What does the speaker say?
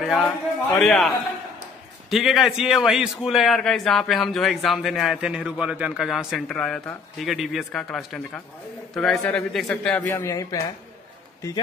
और या ठीक है गाइस, ये वही स्कूल है यार गाइस जहाँ पे हम जो है एग्जाम देने आए थे, नेहरू बाल उद्यान का जहाँ सेंटर आया था, ठीक है, DBS का क्लास 10 का। तो गाइस यार अभी देख सकते हैं अभी हम यहीं पे हैं, ठीक है।